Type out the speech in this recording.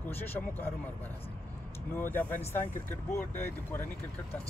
کوشش مو کارو مر برازي. نو د افغانستان کرکټ بورډ د کورني کرکټ تر.